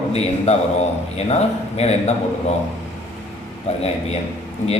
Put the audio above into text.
வந்து என் தான் வரும். ஏன்னா மேலே என் தான் போட்டுக்கிறோம். பாருங்கள், இப்போ என் இங்கே.